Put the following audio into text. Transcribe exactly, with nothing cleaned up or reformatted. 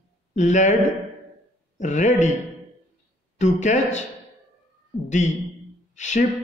lad ready to catch the ship.